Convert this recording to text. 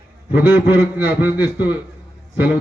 హృదయపూర్వకంగా అభినందిస్తూ సెలవు.